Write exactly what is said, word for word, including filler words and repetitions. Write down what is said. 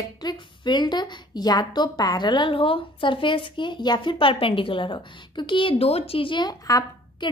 Electric field या तो parallel हो सरफेस के या फिर परपेंडिकुलर हो, क्योंकि ये दो चीज़ें आपके।